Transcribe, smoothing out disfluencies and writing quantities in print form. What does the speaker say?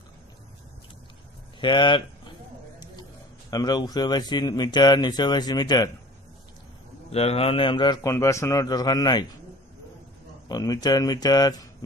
Here আমরা উপরে পাইছি মিটার, নিচে পাইছি মিটার, যার কারণে আমরা কনভার্সনের দরকার নাই। Metre metre.